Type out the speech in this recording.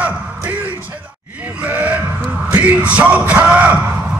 Ili će da... Ime Pičoka!